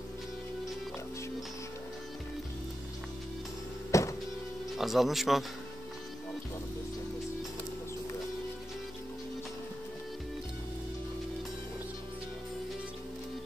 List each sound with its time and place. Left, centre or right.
3.9 s music: left
4.7 s speech: centre